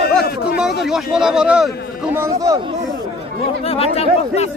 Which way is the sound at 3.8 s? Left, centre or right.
Left.